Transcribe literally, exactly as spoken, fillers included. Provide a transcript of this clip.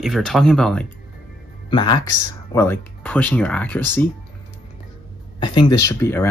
If you're talking about like max or like pushing your accuracy, I think this should be around.